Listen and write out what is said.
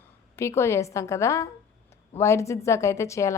పీకో చేస్తాం కదా, wire zigzag అయితే చేయాలి.